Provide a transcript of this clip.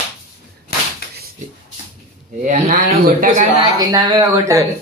ఏ అన్నా, నువ్వు కొట్టకన్నా, కింద మీద కొట్ట.